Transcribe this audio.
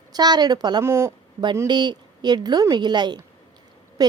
చారెడు పొలము, బండి, ఎడ్లు మిగిలాయి.